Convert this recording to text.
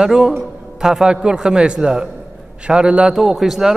Tafakkur qilmaysizlar. Sharillatib o'qiysizlar.